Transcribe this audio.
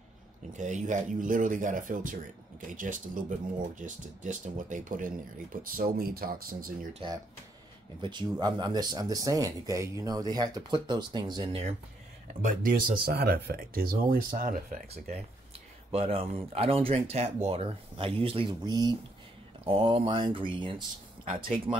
Okay, you literally got to filter it. Okay, just a little bit more, just than what they put in there. They put so many toxins in your tap. But I'm just saying, okay, you know, they have to put those things in there. But there's a side effect. There's always side effects, okay? But I don't drink tap water. I usually read all my ingredients. I take my